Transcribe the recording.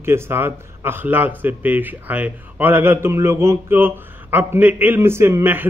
के साथ अखलाक से पेश आए। और अगर तुम लोगों को अपने इल्म से।